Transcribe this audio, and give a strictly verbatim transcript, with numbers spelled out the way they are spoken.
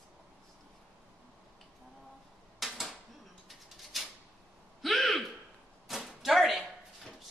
Get that off. Mm. Mm! Dirty.